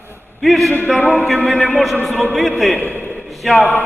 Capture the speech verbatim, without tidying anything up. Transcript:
Більших дарунків ми не можемо зробити, як.